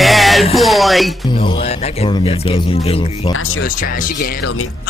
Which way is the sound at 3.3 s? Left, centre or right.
Left.